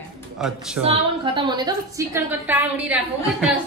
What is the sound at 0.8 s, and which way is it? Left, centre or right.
A woman's voice, centre.